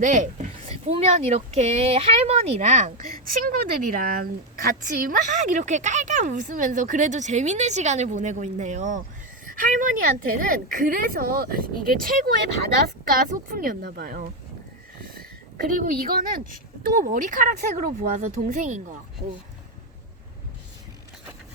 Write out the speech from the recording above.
네, 보면 이렇게 할머니랑 친구들이랑 같이 막 이렇게 깔깔 웃으면서 그래도 재밌는 시간을 보내고 있네요. 할머니한테는 그래서 이게 최고의 바닷가 소풍이었나 봐요. 그리고 이거는 또 머리카락 색으로 보아서 동생인 것 같고.